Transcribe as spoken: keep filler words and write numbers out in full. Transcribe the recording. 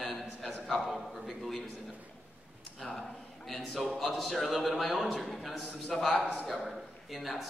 And as a couple, we're big believers in it. Uh, and so I'll just share a little bit of my own journey, kind of some stuff I've discovered in that.